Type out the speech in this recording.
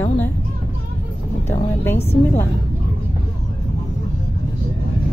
Né? Então é bem similar.